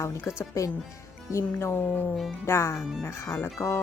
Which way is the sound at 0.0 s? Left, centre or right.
Left.